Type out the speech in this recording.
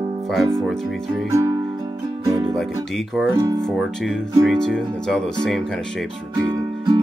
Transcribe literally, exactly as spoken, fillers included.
five, four, three, three. Go into like a D chord, four, two, three, two. That's all those same kind of shapes repeating.